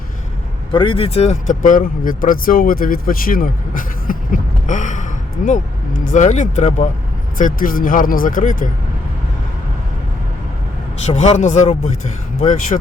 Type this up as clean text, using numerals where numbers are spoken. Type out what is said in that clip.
Прийдеться тепер відпрацьовувати відпочинок. Ну, взагалі треба цей тиждень гарно закрити, щоб гарно заробити. Бо якщо